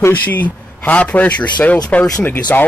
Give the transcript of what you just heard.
Pushy, high-pressure salesperson that gets all